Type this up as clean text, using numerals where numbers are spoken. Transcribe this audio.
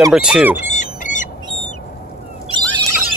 Number 2.